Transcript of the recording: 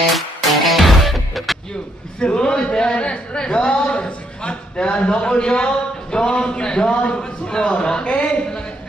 Good, then jump, then double jump, jump, jump, score. Okay?